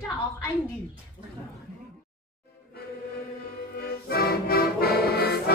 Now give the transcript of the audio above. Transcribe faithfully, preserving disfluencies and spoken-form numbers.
Auch ein Lied.